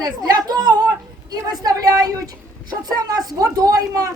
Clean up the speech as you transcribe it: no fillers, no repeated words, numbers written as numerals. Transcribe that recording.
Для того і виставляють, що це в нас водойма.